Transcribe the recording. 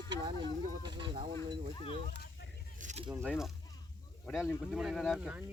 ನಾನು ನಿಮಗೆ ಗೊತ್ತಾಗ್ತದೆ, ನಾವು ಒಂದು ಲೈನ್ ಹೋಗ್ತೀವಿ. ಇದೊಂದು ಲೈನು ಹೊಡೆಯಲ್ಲ. ನಿಮ್ಮ ಕುತ್ತಿ ಮಾಡಿದ್ರೆ ಯಾಕೆ?